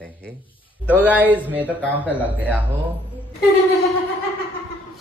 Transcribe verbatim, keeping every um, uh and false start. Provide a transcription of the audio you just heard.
हैं। तो गाइस मैं तो काम पे लग गया हूँ।